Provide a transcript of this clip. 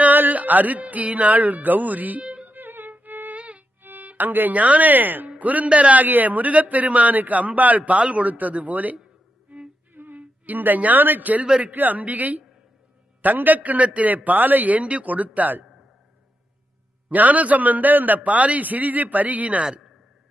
அருத்தினாள் கௌரி. அங்கே ஞான குருந்தராகிய முருகப்பெருமானுக்கு அம்பாள் பால் கொடுத்தது போலே இந்த ஞான செல்வருக்கு அம்பிகை தங்க கிண்ணத்திலே பாலை ஏந்தி கொடுத்தாள். ஞானசம்பந்தர் அந்த பாலை சிறிது பருகினார்.